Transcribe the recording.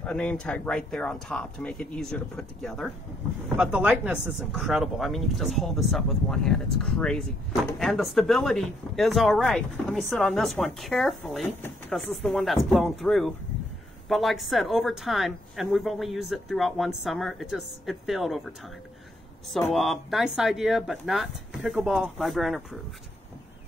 A name tag right there on top to make it easier to put together. But the lightness is incredible. I mean, you can just hold this up with one hand. It's crazy. And the stability is all right. Let me sit on this one carefully, because this is the one that's blown through. But like I said, over time, and we've only used it throughout one summer, it failed over time. So nice idea, but not pickleball librarian approved.